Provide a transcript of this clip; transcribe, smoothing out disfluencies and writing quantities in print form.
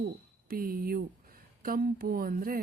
PU. ಕಂಪು ಅಂದರೆ.